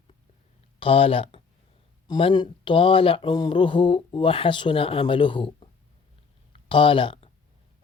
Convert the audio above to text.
ഖാല മൻ ത്വാല ഉംറുഹു വഹസുന അമലുഹു. ഖാല.